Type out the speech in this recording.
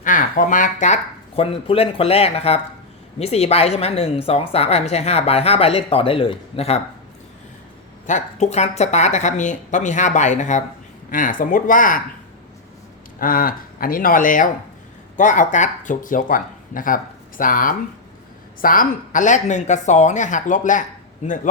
พอมาการ์ดคนผู้เล่นคนแรกนะครับ มี4ใบใช่ไหม1 2 3ไม่ใช่5ใบ5ใบเล่นต่อได้เลยนะครับ ถ้าทุกครั้งสตาร์ทนะครับต้องมี5ใบนะครับ สมมุติว่า อันนี้นอนแล้ว ก็เอาการ์ดเขียวๆก่อนนะครับ3 3อันแรก1กับ2เนี่ยหักลบและ1